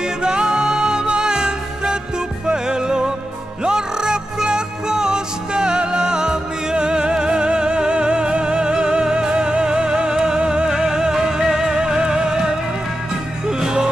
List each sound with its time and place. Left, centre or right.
0.0 s music: right